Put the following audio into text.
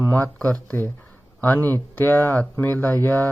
मात करते आणि त्या आत्म्याला या.